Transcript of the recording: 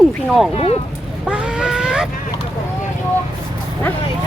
พี่น้องดูป๊าด นะ